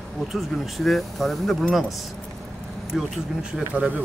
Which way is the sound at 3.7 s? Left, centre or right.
Centre.